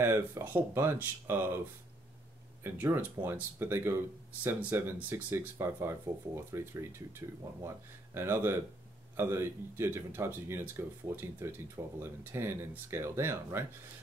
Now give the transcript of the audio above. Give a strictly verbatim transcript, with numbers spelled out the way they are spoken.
Have a whole bunch of endurance points, but they go seven, seven, six, six, five, five, four, four, three, three, two, two, one, one. And other, other different types of units go fourteen, thirteen, twelve, eleven, ten, and scale down, right?